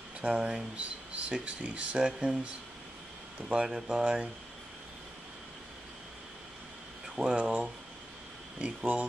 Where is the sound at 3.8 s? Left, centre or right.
Centre.